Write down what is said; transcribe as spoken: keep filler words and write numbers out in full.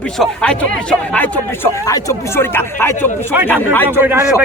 চব্বিশশো, আয় চব্বিশশো, আয় চব্বিশশো, আয় চব্বিশশো টাকা, আয় চব্বিশশো টাকা, আয় চব্বিশশো।